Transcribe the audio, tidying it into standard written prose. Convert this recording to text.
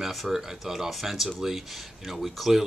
Effort. I thought offensively, we clearly